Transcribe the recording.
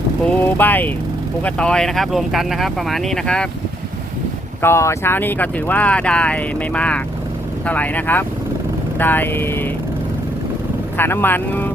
ปูใบปูกระตอยนะครับ รวมกันนะครับ ประมาณนี้นะครับ ก็เช้านี้ก็ถือว่าได้ไม่มากเท่าไหร่นะครับ ได้ ค่าน้ำมัน